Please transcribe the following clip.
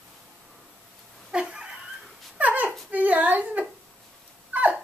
FBI.